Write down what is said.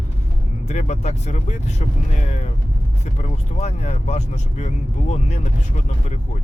Треба так це робити, щоб не це перелаштування бажано, щоб було не на пішохідному переході.